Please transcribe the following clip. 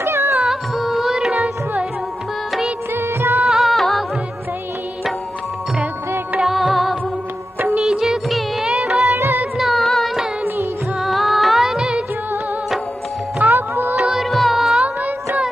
ત્યાં પૂર્ણ સ્વરૂપ વિતરાગ થઈ પ્રગટાવું નિજ કેવળ જ્ઞાન નિધાન જો. અપૂર્વ.